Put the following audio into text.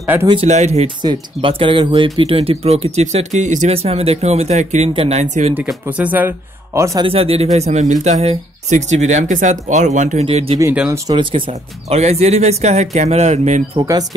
At which light hits it. बात करें अगर Huawei P20 Pro की चिपसेट की, इस डिवाइस में हमें देखने को मिलता है किरिन का 970 का प्रोसेसर और साथ ही साथ ये डिवाइस हमें मिलता है 6 GB RAM के साथ और 128 GB internal storage के साथ। और गाइस ये डिवाइस का है camera main focus.